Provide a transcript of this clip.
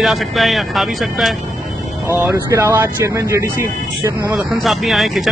जा सकता है या खा भी सकता है। और उसके अलावा आज chairman JDC Sheikh Mohammad Hasan साहब भी आए किचन।